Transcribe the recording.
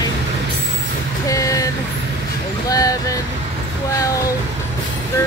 10, 11, 12,